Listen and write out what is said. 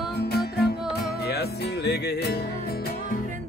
Otro amor. E assim leguei.